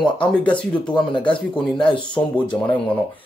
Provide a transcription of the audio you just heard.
An bɛ Gaspi dɔn cogoya min na, Gaspi kɔni n'a ye son bɔ jamana in kɔnɔ.